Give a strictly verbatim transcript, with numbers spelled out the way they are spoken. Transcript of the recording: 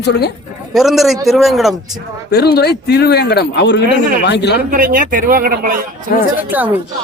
சொல்லுங்க. பெருந்துறை திருவேங்கடம். பெருந்துறை திருவேங்கடம். அவர்கிட்ட நீங்க வாங்கிக்கலாம். திருவாங்கடம்பாளையம். சின்னசாமி.